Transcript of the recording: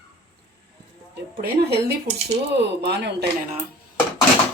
ఎప్పుడైనా healthy foods బాగానే ఉంటాయి నాయనా.